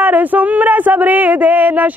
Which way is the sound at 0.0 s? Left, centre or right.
Right.